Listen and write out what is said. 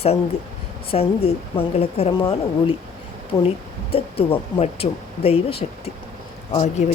சங்கு மங்களகரமான ஒளி, புனிதத்துவம் மற்றும் தெய்வ சக்தி ஆகியவற்றை.